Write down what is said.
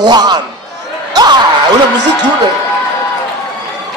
One. Ah, ule muziki ule.